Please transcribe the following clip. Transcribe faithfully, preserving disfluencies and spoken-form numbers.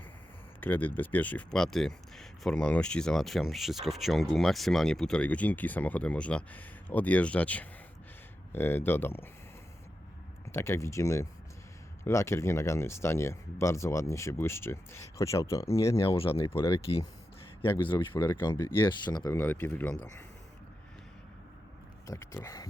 Kredyt bez pierwszej wpłaty. Formalności załatwiam wszystko w ciągu maksymalnie półtorej godzinki. Samochodem można odjeżdżać do domu. Tak jak widzimy, lakier w nienagannym stanie, bardzo ładnie się błyszczy. Choć auto nie miało żadnej polerki. Jakby zrobić polerkę, on by jeszcze na pewno lepiej wyglądał. Tak to.